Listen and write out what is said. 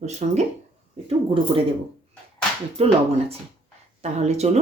ওর সঙ্গে একটু গুঁড়ো করে দেব। একটু লবণ আছে। তাহলে চলুন।